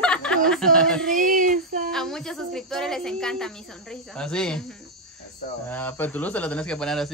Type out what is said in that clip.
Su sonrisa. A muchos suscriptores les encanta mi sonrisa. ¿Ah, sí? Eso. Ah, pero tu luz se la tenés que poner así.